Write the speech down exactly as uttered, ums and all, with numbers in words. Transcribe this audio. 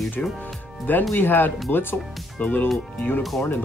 Mewtwo. Then we had Blitzle, the little unicorn in the